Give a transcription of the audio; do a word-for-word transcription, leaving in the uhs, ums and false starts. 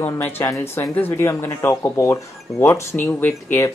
On my channel. So in this video I'm going to talk about what's new with